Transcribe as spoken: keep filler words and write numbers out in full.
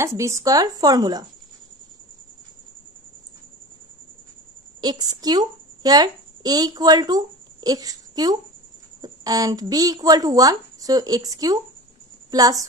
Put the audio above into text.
B square formula. X cube, here a equal to x cube and b equal to one, so x cube plus.